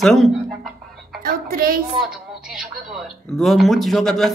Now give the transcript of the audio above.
É o 3. Modo multijogador. Do multijogador é.